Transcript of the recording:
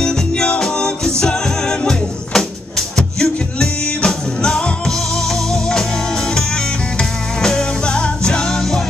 Than you're concerned with. You can leave us alone. Well, by John Wayne.